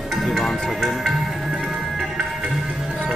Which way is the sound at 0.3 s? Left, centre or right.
Centre.